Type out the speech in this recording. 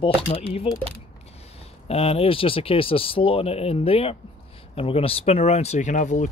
Bosna Evo. And it is just a case of slotting it in there, and we're going to spin around so you can have a look